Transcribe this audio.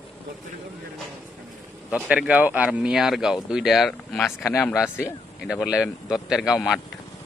দত্তেরগাঁও আর মিয়ারগাঁও দুইটার মাঝখানে আমরা আছি। এটা বলে দত্তেরগাঁও মাঠ।